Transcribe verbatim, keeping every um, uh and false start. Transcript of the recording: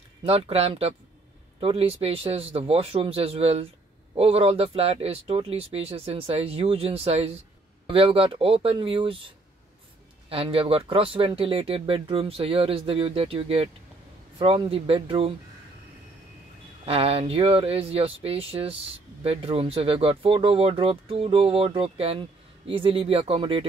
Not cramped up, totally spacious. The washrooms as well. Overall, the flat is totally spacious in size, huge in size. We have got open views and we have got cross-ventilated bedroom. So here is the view that you get from the bedroom, and here is your spacious bedroom. So we've got four door wardrobe, two door wardrobe can easily be accommodated.